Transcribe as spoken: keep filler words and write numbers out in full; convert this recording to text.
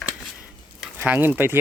หาเงินไปเที่ยว